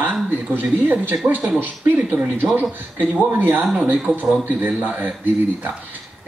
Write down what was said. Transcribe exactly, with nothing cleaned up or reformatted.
E così via. Dice: questo è lo spirito religioso che gli uomini hanno nei confronti della eh, divinità.